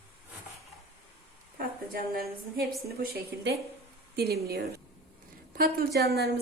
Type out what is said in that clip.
Patlıcanlarımızın hepsini bu şekilde dilimliyoruz. Patlıcanlarımızı